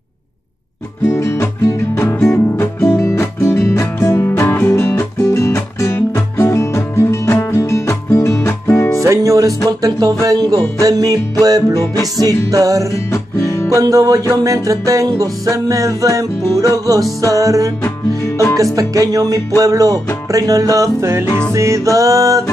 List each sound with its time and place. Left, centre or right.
1.0 s music: left
4.3 s music: left
9.1 s music: right
12.9 s music: left
13.7 s music: right
18.8 s music: right